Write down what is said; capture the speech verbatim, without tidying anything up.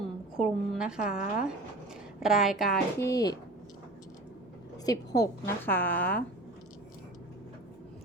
คลุมนะคะ รายการที่ สิบหก นะคะ